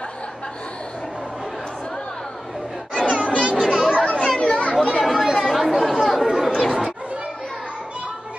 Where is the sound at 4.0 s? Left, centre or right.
Left.